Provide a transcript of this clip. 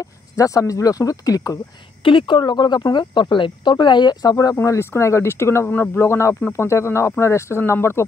Just submit বুলি অপশ্যনটোত click কৰিব। Click কৰাৰ লগে লগে আপোনালোকে তলফালে আহিব। তলফালে আহি চাব আপোনাৰ লিষ্টখন আহি গ'ল, ডিষ্ট্ৰিক্টৰ নাম, আপোনাৰ ব্লকৰ নাম, আপোনাৰ পঞ্চায়তৰ নাম, আপোনাৰ ৰেজিষ্ট্ৰেশ্যন নাম্বাৰটো।